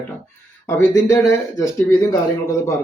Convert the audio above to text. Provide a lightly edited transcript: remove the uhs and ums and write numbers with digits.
കേട്ടോ. അപ്പോൾ ഇതിന്റെ ജസ്റ്റ് വീതിയും കാര്യങ്ങളൊക്കെ ഒന്ന് പറഞ്ഞു.